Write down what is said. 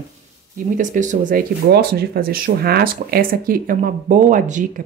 E muitas pessoas aí que gostam de fazer churrasco, essa aqui é uma boa dica.